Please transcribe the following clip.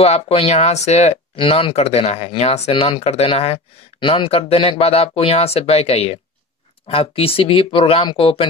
आपको यहाँ से नन कर देना है, यहाँ से नन कर देना है। नन कर देने के बाद आपको यहाँ से बैक आइए। आप किसी भी प्रोग्राम को ओपन।